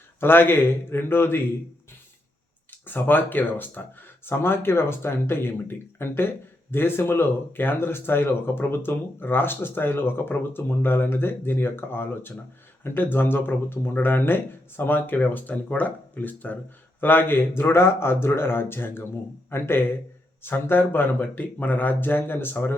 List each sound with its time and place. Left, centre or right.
0.2 s speech: left
2.6 s speech: left